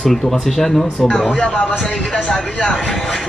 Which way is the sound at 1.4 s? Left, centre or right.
Left.